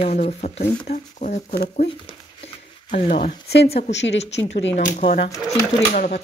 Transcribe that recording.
Vediamo dove ho fatto l'intacco, eccolo qui. Allora, senza cucire il cinturino ancora, il cinturino lo faccio.